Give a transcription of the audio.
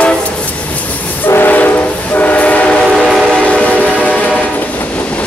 (no speech)